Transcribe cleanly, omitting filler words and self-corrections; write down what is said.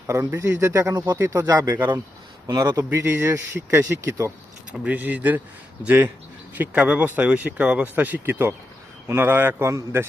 কারণ ব্রিটিশদের দেখানো পথেই তো যাবে, কারণ ওনারা তো ব্রিটিশের শিক্ষায় শিক্ষিত, ব্রিটিশদের যে শিক্ষা ব্যবস্থা ওই শিক্ষা ব্যবস্থায় শিক্ষিত। ওনারা এখন দেশে।